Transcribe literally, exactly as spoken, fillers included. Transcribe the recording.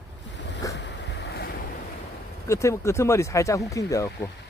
끝에, 끄트머리 살짝 후킹 돼갖고.